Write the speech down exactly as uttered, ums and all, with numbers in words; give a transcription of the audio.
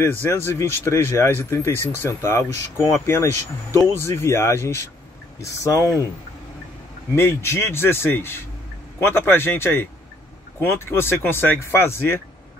trezentos e vinte e três reais e trinta e cinco centavos com apenas doze viagens e são meio-dia e dezesseis. Conta pra gente aí, quanto que você consegue fazer.